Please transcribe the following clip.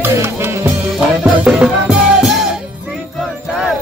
4, 5 amores, sin contar.